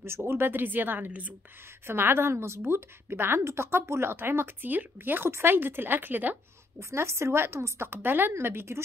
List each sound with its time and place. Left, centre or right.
0.3 s a woman's voice: right
1.9 s a woman's voice: right
6.8 s a woman's voice: right